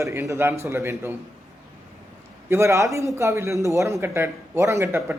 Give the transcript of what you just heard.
என்றுதான் சொல்ல வேண்டும். இவர் அதிமுகவிலிருந்து ஓரங்கட்டப்பட்ட.